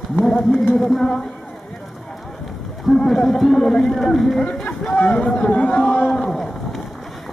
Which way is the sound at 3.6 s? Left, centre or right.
Centre.